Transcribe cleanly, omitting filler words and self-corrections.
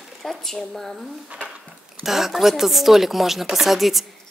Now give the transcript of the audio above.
Зачем, мама? Так, в этот столик можно посадить.